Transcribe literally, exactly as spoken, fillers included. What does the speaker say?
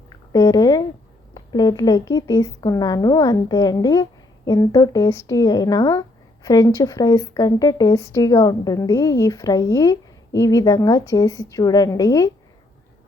వేరే ప్లేట్లోకి తీసుకున్నాను. అంతే అండి, ఎంతో టేస్టీ అయిన ఫ్రెంచ్ ఫ్రైస్ కంటే టేస్టీగా ఉంటుంది ఈ ఫ్రై. ఈ విధంగా చేసి చూడండి.